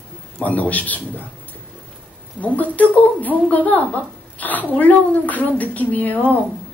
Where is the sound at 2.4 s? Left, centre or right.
Left.